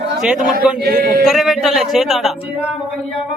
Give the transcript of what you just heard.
చేతి ముట్టుకొని ఒక్కరే పెట్టాలి చేతాడ.